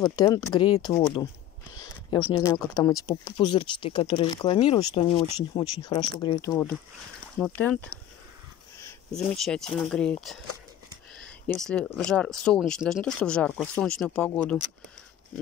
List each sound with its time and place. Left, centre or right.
0.1 s speech: centre
2.3 s speech: centre
9.1 s speech: centre
11.4 s speech: centre